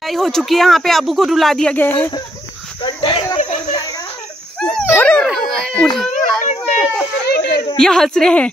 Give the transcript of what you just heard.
हो चुकी है यहाँ पे, अबू को रुला दिया गया है। ये हंस रहे हैं।